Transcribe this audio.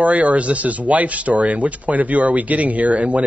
Or is this his wife's story? And which point of view are we getting here? And when